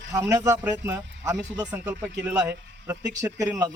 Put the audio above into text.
थांबण्याचा प्रयत्न आम्ही सुद्धा संकल्प केलेला आहे. प्रत्येक शेतकऱ्यांना.